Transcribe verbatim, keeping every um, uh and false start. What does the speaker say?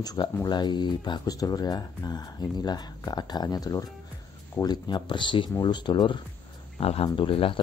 Juga mulai bagus dulur ya. Nah, inilah keadaannya dulur, kulitnya bersih mulus dulur. Alhamdulillah.